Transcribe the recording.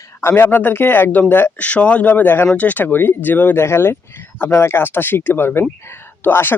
আমি আপনাদেরকে একদম সহজভাবে দেখানোর চেষ্টা করি, যেভাবে দেখালে আপনারা কাজটা শিখতে পারবেন। তো আশা